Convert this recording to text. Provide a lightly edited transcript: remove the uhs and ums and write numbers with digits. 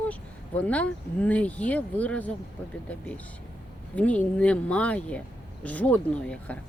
Вона не є виразом побєдобєсія. В ній немає жодної характеристики.